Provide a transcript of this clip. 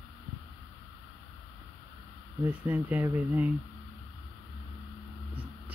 Listening to everything. Just